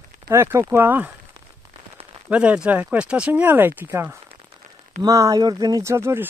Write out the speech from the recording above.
Ecco qua, vedete questa segnaletica, ma gli organizzatori